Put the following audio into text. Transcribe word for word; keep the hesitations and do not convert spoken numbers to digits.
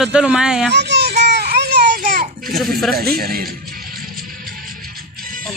اتفضلوا معايا نشوف الفراخ دي.